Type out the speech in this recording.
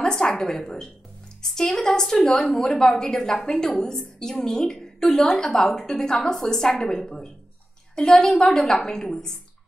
A stack developer. Stay with us to learn more about the development tools you need to learn about to become a full stack developer. Learning about development tools.